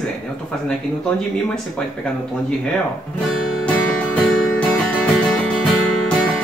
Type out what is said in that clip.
Né? Eu estou fazendo aqui no tom de Mi, mas você pode pegar no tom de Ré, ó.